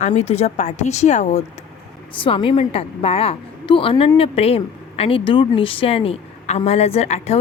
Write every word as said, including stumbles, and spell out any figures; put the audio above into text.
आम्ही तुझ्या पाठीशी आहोत. स्वामी म्हणतात, बाळा, तू अनन्य प्रेम आणि दृढ निश्चयाने आम्हाला जर आठवलं.